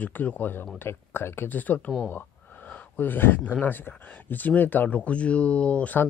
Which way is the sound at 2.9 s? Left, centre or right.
Left.